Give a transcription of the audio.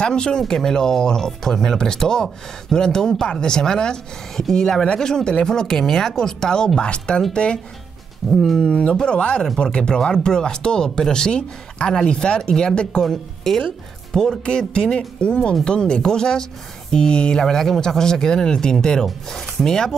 Samsung, que me lo prestó durante un par de semanas, y la verdad que es un teléfono que me ha costado bastante, no probar, porque probar pruebas todo, pero sí analizar y quedarte con él, porque tiene un montón de cosas y la verdad que muchas cosas se quedan en el tintero. Me ha